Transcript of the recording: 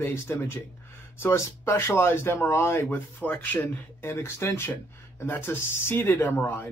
Based imaging. So a specialized MRI with flexion and extension, and that's a seated MRI.